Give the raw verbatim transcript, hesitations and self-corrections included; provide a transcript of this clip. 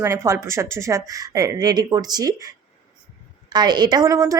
মানে ফল প্রসাদ প্রসাদ রেডি করছি। আর এটা হলো বন্ধুরা।